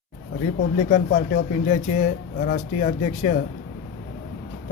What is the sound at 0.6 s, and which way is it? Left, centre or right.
Speech, left.